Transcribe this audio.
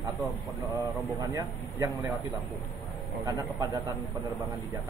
Atau rombongannya yang melewati Lampung. Karena kepadatan penerbangan di Jakarta.